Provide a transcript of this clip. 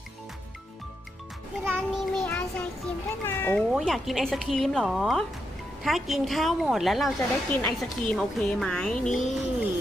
ที่ร้านนี้มีไอศครีมด้วยนะ โอ้อยากกินไอศครีมเหรอ ถ้ากินข้าวหมดแล้วเราจะได้กินไอศครีมโอเคไหมนี่